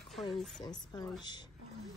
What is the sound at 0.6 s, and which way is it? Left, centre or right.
Speech, centre.